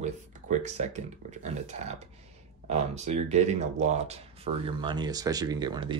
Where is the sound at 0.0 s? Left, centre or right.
Right.